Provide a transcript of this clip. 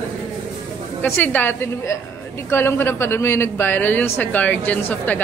Kasi dati, di ko alam kung napanood mo yung nag-viral yung sa Guardians of.